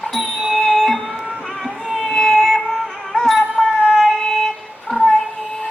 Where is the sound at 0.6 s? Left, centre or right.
Centre.